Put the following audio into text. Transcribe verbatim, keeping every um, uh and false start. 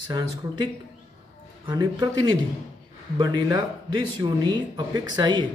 સાંસ્કૃતિક અને પ્રતિનિધિ બનેલા ઉદ્દેશ્યોની અપેક્ષાએ.